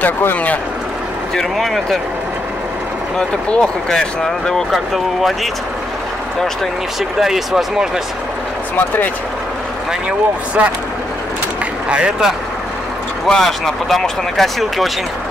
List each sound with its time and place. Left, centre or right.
0.2 s speech: left
1.3 s speech: centre
3.4 s speech: left
4.6 s speech: centre
7.2 s speech: centre
8.7 s speech: left
10.0 s speech: right
11.9 s speech: centre
13.3 s speech: centre